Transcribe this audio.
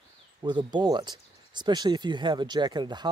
with a bullet, especially if you have a jacketed